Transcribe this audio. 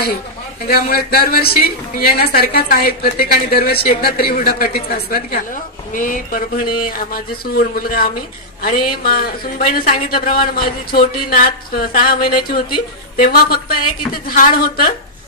आहे. त्यामुळे दरवर्षी येण्यासारखाच आहे. प्रत्येकाने दरवर्षी एकदा तरी हुरडा पार्टीचा आस्वाद घ्या. मी परभणी, माझी सून, मुलगा, आम्ही आणि सुनबाईने सांगितल्याप्रमाणे माझी छोटी नात 6 महिन्याची होती तेव्हा फक्त एक इथे झाड होतं.